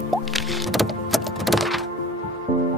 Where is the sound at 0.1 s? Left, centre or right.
Centre.